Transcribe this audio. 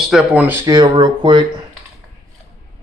Step on the scale real quick.